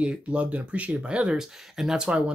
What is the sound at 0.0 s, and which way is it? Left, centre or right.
Speech, right.